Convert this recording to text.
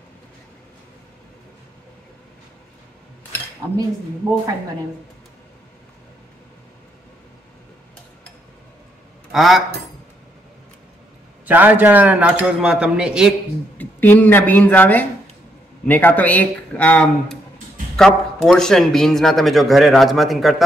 Amazing, બહુ fine બનાવ્યું. આ ચાર જણાના નાચોઝમાં તમને એક ટીનના બીન્સ આવે ને કાં તો એક કપ પોર્શન બીન્સના, તમે જો ઘરે રાજમાથી કરતા.